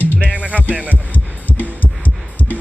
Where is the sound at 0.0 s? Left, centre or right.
Left.